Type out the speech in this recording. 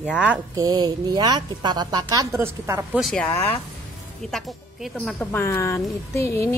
Ya, oke, ini ya kita ratakan terus kita rebus ya. Kita kukus. Oke teman-teman, ini.